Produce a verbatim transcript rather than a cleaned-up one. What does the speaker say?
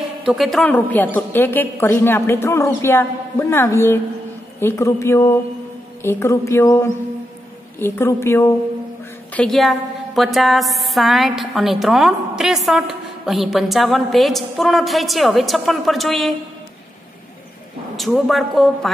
તો કે ત્રણ રૂપિયા. તો એક એક કરીને આપણે ત્રણ રૂપિયા બનાવીએ. એક રૂપિયો, એક રૂપિયો, એક રૂપિયો થઈ ગયા. પચાસ, સાઠ અને ત્રણ ત્રેસઠ. અહીં પંચાવન પેજ પૂર્ણ થાય છે. હવે છપ્પન પર જોઈએ. જુઓ બાળકો.